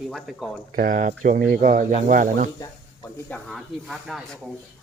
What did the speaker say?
ที่วัดไปก่อน ครับ ช่วงนี้ก็ยังว่าแล้วเนาะ ก่อนที่จะหาที่พักได้ก็คง